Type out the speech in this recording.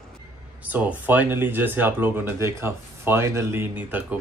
So finally जैसे आप लोगों ने देखा, फाइनली नीता को।